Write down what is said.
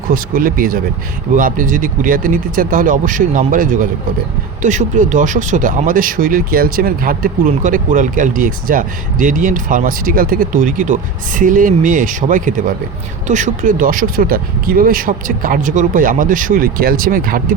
খোঁজ করলে পেয়ে যাবেন এবং আপনি যদি কুরিয়াতে নিতে চান তাহলে অবশ্যই নাম্বারে যোগাযোগ করবেন। তো সুপ্রিয় দর্শক শ্রোতা, আমাদের শরীরের ক্যালসিয়ামের ঘাটতি পূরণ করে কোরাল ক্যাল ডিএক্স, যা রেডিয়েন্ট ফার্মাসিউটিক্যাল থেকে তৈরিকৃত, ছেলে মেয়ে সবাই খেতে পারবে। তো সুপ্রিয় দর্শক শ্রোতা, কীভাবে সবচেয়ে কার্যকর উপায় আমাদের শরীরে ক্যালসিয়ামের ঘাটতি